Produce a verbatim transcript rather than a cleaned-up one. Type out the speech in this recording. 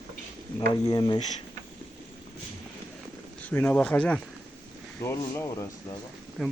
Bunlar yemiş. Suyuna bakacaksın. Dolu la orası da bak. Ben.